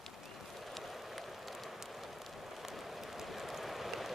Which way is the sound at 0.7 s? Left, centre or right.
Centre.